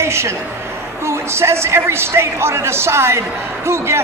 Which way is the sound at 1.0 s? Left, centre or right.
Right.